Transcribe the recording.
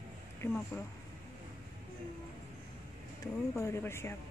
50. Itu baru dipersiapkan.